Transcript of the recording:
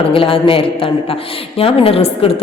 തുടങ്ങില്ല ആ നേരത്താണ് കേട്ടോ. ഞാൻ പിന്നെ റിസ്ക് എടുത്ത്.